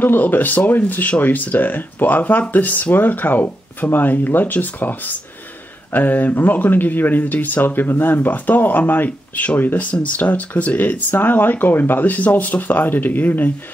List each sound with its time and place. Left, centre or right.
0.0 s speech: left